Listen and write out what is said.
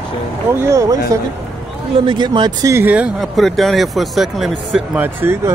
Oh yeah, wait a second. Let me get my tea here. I put it down here for a second. Let me sip my tea. Go